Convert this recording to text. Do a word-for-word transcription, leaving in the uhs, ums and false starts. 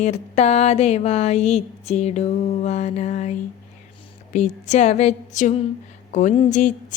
നിർത്താതെ വായിച്ചിടുവാനായി. പിച്ചവെച്ചും കൊഞ്ചിച്ച്.